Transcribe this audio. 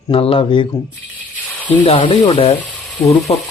நல்லா வேகும். இந்த அடையோட ஒரு பக்கம்.